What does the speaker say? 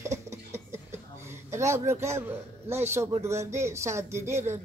राम्रो कामलाई सपोर्ट गर्ने, साथ दिने र।